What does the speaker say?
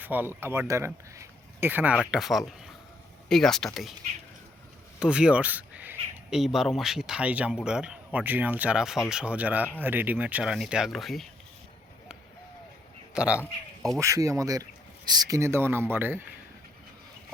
ফল, আবার দাঁড়ান এখানে আর একটা ফল এই গাছটাতেই। তো ভিউয়ার্স, এই 12 মাসি থাই জাম্বুরার অরিজিনাল চারা ফলসহ যারা রেডিমেড চারা নিতে আগ্রহী তারা অবশ্যই আমাদের স্ক্রিনে দেওয়া নাম্বারে।